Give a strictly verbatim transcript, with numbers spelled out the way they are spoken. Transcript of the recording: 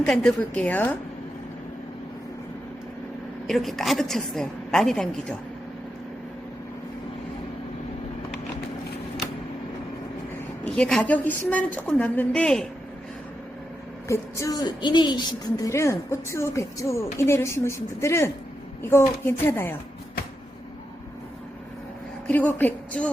잠깐 더 볼게요. 이렇게 가득 찼어요. 많이 담기죠? 이게 가격이 십만 원 조금 넘는데 백주 이내이신 분들은, 고추 백주 이내로 심으신 분들은 이거 괜찮아요. 그리고 백주